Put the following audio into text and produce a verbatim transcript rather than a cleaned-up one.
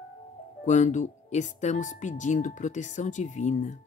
Quando estamos pedindo proteção divina.